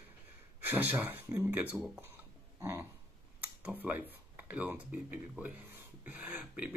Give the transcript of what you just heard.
Shasha, let me get to work. Tough life. I don't want to be a baby boy. Baby.